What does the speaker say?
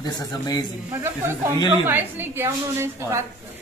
This is amazing. मतलब कोई compromise नहीं किया उन्होंने इसके साथ।